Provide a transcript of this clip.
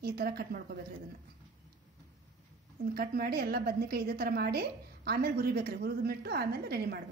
ಈ ಥರ ಕಟ್ ಮಾಡ್ಕೋಬೇಕ್ರಿ ಇದನ್ನು. ಕಟ್ ಮಾಡಿ ಎಲ್ಲ ಬದ್ನಿಕಾಯಿ ಇದೇ ಥರ ಮಾಡಿ ಆಮೇಲೆ ಹುರಿಬೇಕ್ರಿ. ಹುರಿದ್ಬಿಟ್ಟು ಆಮೇಲೆ ರೆಡಿ ಮಾಡ್ಬೇಕು.